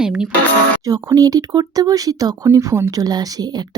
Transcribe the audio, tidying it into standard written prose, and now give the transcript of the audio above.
এমনি। যখনই এডিট করতে বসি তখনই ফোন চলে আসে একটা।